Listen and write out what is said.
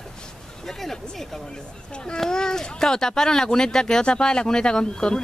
Y acá es la cuneta donde va. Claro, taparon la cuneta, quedó tapada la cuneta con.